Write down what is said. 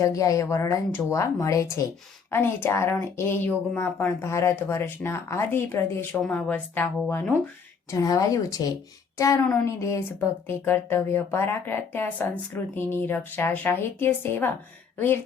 જગ્યાએ વર્ણન જોવા મળે છે અને ચારણ એ યુગમાં પણ ભારત વર્ષના આદિ પ્રદેશોમાં વસતા હોવાનું જણાવાયું છે. ચારણોની દેશભક્તિ, કર્તવ્ય પરાયણતા, સંસ્કૃતિની રક્ષા, સાહિત્ય સેવા, વીર.